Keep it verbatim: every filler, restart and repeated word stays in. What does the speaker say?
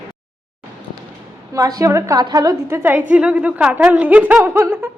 মাসি আমরা কাঁঠালও দিতে চাইছিল, কিন্তু কাঁঠাল নিয়ে যাবো না।